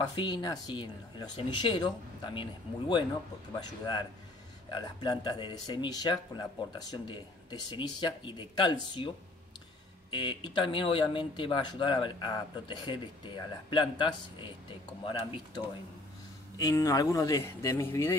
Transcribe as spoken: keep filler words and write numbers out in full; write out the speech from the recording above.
Fina, así en, en los semilleros, también es muy bueno porque va a ayudar a las plantas de, de semillas con la aportación de, de ceniza y de calcio. Eh, y también obviamente va a ayudar a, a proteger este, a las plantas, este, como habrán visto en, en algunos de, de mis videos.